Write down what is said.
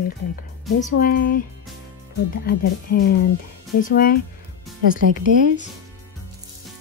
Like this way, put the other end this way, just like this.